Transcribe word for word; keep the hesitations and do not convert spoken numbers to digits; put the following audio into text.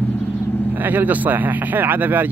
إيش القصة الحين عاد فيها.